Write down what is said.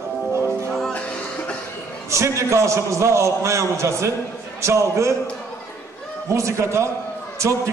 Şimdi karşımızda Altınay amcası, çalgı, muzikata çok.